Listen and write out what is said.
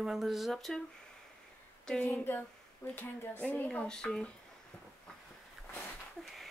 What Liz is up to. We can go see. We can go see.